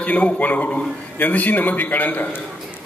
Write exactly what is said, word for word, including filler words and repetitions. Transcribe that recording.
Na uku ko na huɗu, yanzu shine mafi karanta.